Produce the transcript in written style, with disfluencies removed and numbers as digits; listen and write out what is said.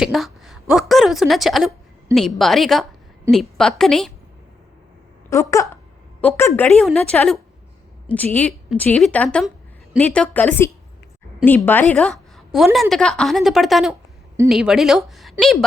ఒక్కరోజున్నా చాలు నీ భార్యగా నీ పక్కనే ఒక్క గడియ ఉన్నా చాలు. జీవితాంతం నీతో కలిసి నీ భార్యగా ఉన్నంతగా ఆనందపడతాను. నీ వడిలో నీ.